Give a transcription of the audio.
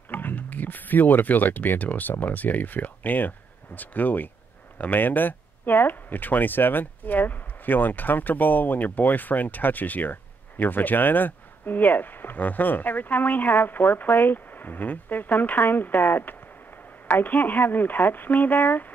Feel what it feels like to be intimate with someone and see how you feel. Yeah, it's gooey. Amanda? Yes? You're 27? Yes. Feel uncomfortable when your boyfriend touches your vagina? Yes. Uh-huh. Every time we have foreplay, there's sometimes that I can't have him touch me there.